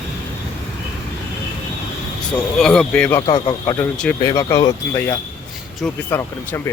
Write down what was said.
So బేబక్క అటు నుంచి బేబక్క వస్తుంది అయ్యా, చూపిస్తాను ఒక నిమిషం.